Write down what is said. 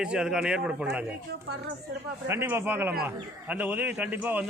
அதுக்கான ஏற்பாடு பண்ணலாங்க. கண்டிப்பாக பார்க்கலாமா? அந்த உதவி கண்டிப்பாக வந்து.